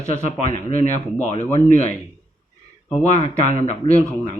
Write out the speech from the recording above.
จะ spoil หนังเรื่องนี้ผมบอกเลยว่าเหนื่อย เพราะว่าการลำดับเรื่องของหนัง